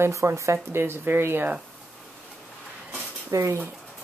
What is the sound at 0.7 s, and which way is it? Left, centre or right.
Speech, right.